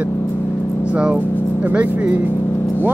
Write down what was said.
So it makes me